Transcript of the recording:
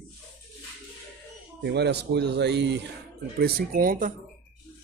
Tem várias coisas aí com preço em conta.